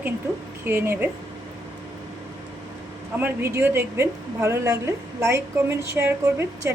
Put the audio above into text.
কিন্তু খেয়ে নেবে। আমার ভিডিও দেখবেন, ভালো লাগলে like, comment, share করবেন।